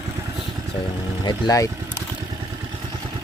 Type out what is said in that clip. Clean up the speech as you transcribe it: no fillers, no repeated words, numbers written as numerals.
So yung headlight.